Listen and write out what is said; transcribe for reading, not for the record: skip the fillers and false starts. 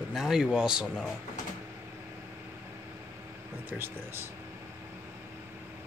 But now you also know that there's this.